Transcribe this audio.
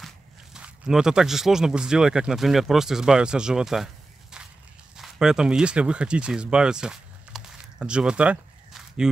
Но это так же сложно будет сделать, как, например, просто избавиться от живота. Поэтому, если вы хотите избавиться от живота и